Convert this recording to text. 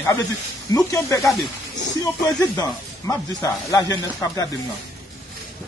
Sa vle di, nou kenbe, gade, si yon prezidan, m ap di sa, lajenès k ap gade m nan.